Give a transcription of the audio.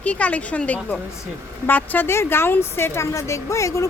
কি কালেকশন দেখব? বাচ্চাদের গাউন সেট আমরা দেখব। এগুলো।